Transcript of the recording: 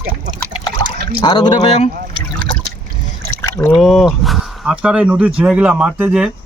আরো দুটো পাইম। ও, আজকাল এই নদীর ঝিঙাগিলা মারতে যে।